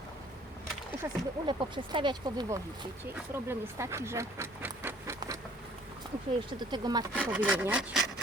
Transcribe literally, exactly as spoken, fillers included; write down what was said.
Muszę sobie ule poprzestawiać, powywozić, wiecie? I problem jest taki, że muszę jeszcze do tego matki powymieniać.